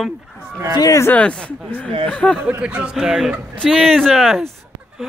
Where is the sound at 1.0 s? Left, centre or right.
Centre.